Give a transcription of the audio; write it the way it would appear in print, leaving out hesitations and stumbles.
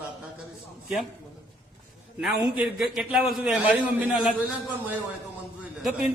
વાત ના કરીશ. કેમ ના? હું કેટલા વર્ષો મારી મમ્મીના અનાથ જોઈ લે ને, પણ મય હોય તો મને જોઈ લે. તો.